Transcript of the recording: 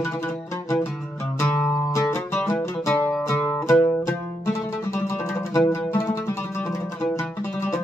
(no speech)